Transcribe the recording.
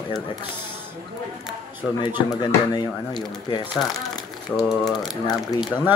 LX. So medyo maganda na yung ano, yung pyesa. So ina-upgrade lang.